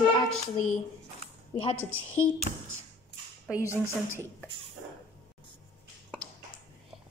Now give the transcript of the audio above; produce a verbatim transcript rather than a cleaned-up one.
Actually, we had to tape it by using some tape.